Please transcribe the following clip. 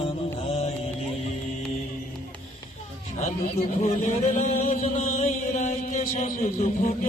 বান্ধাইলি। শালুক ফুলের লাজ নাই, রাইতে শালুক ফুটে।